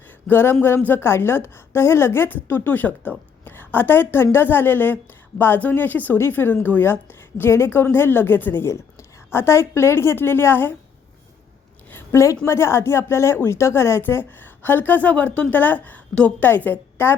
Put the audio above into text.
गरम गरम जर काढलं तर हे लगेच तुटू शकतं. आता हे थंड झालेलं आहे, बाजूने अशी सुरी फिरून घेऊया जेणेकरून हे लगेच निघेल. आता एक प्लेट घेतलेली आहे. प्लेटमध्ये आधी आपल्याला हे उलटं करायचं आहे, हलकंसं वरतून त्याला धोपटायचं आहे, टॅप.